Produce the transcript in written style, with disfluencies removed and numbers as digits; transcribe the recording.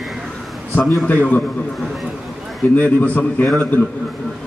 സംയുക്ത യോഗം ഇന്നേ ദിവസം കേരളത്തിലും.